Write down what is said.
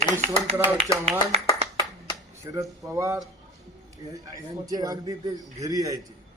यशवंतराव चव्हाण, शरद पवार यांचे अगदी ते घरी यायचे.